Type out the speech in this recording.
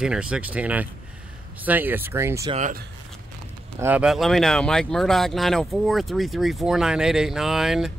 Or 16, I sent you a screenshot. But let me know. Mike Murdock, 904-334-9889.